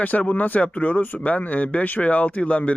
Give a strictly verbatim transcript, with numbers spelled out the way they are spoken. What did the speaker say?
Arkadaşlar, bunu nasıl yaptırıyoruz? Ben beş veya altı yıldan beri